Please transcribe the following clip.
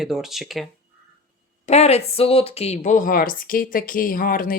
Помідорчики. Перець солодкий болгарський, такий гарний.